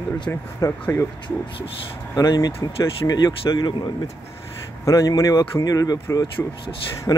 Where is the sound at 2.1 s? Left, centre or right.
Left.